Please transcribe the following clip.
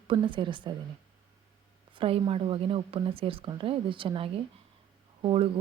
ಉಪ್ಪನ್ನು ಸೇರಿಸ್ತಾ ಇದ್ದೀನಿ. ಫ್ರೈ ಮಾಡುವಾಗೇ ಉಪ್ಪನ್ನು ಸೇರಿಸ್ಕೊಂಡ್ರೆ ಇದು ಚೆನ್ನಾಗಿ ಹೋಳಿಗೆ.